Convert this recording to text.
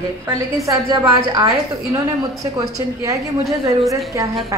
पर लेकिन सर जब आज आए तो इन्होंने मुझसे क्वेश्चन किया कि मुझे ज़रूरत क्या है।